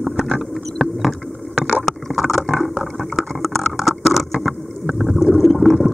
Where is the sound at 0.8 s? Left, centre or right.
Centre.